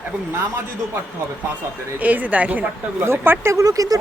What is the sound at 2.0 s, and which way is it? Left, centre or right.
Speech, right.